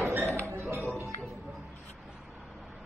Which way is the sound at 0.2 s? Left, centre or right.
Right.